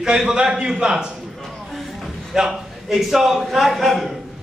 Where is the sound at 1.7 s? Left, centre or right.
Centre.